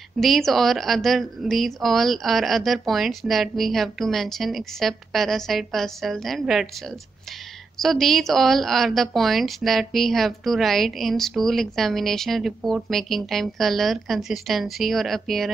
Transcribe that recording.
These all are other points that we have to mention except parasite, pus cells and red cells. So these all are the points that we have to write in stool examination report making time: color, consistency or appearance.